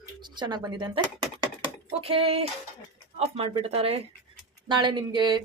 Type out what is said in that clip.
ಚೆನ್ನಾಗಿ ಬಂದಿದೆ ಅಂತೆ. ಓಕೆ, ಆಫ್ ಮಾಡಿಬಿಡ್ತಾರೆ. ನಾಳೆ ನಿಮಗೆ.